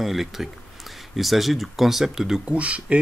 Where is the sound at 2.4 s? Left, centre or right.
Right.